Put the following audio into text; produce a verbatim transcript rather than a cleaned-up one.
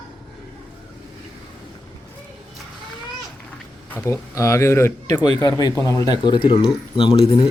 അപ്പോൾ ആകെ ഒരു ഒറ്റ കോയിക്കാർപ്പേ ഇപ്പോൾ നമ്മളുടെ അക്വേറിയത്തിലുള്ളൂ. നമ്മളിതിന്.